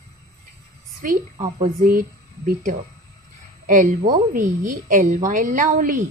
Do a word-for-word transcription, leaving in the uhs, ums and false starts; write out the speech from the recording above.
Sweet opposite bitter. L O V E L Y lovely.